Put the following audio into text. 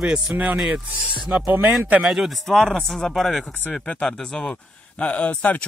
Ove su ne oni, napomenite me ljudi, stvarno sam zaboravio kako se ove petarde zovu. Stavit ću.